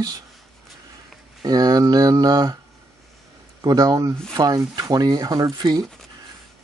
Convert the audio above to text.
And then go down and find 2,800 feet.